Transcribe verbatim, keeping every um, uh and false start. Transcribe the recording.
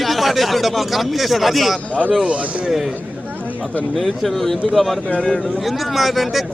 పాటేసిన డబ్బులు కలెక్ట్ చేస్తున్నారు సార్. కాదు, అంటే అతని నేచర్ ఎందుకు ఆ మాట తయారయ్యాడు? ఎందుకు మారంటే.